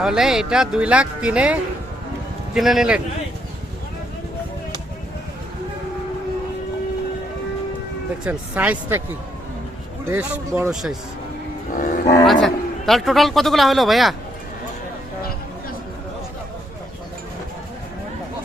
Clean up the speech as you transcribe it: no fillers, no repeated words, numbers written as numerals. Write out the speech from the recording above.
তাহলে এটা 2 লাখ 3-এ কিনে নিলেন। দেখছেন সাইজটা কি, বেশ বড় সাইজ। আচ্ছা, তাহলে টোটাল কতগুলো হলো ভাইয়া?